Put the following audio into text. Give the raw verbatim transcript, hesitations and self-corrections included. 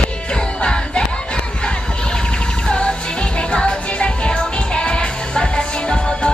こっち見てこっちだけを見て、私のこと。